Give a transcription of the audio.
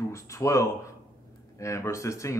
Hebrews 12 and verse 16.